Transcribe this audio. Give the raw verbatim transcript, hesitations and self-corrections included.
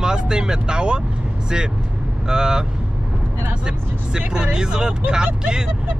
Масата и метала се, а, се, се Радвам се, че ти е пронизват капки.